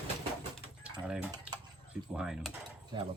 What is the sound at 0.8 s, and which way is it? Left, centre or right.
Dishes, centre.